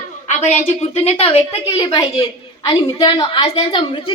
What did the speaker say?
आपण यांची कृतज्ञता व्यक्त केली पाहिजे. आणि मित्रांनो, आज त्यांचा मृत्यू.